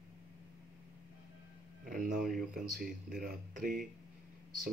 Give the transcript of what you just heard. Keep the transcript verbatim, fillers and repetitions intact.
And now you can see there are three.